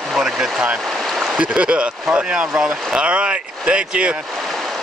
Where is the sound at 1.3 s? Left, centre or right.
Right.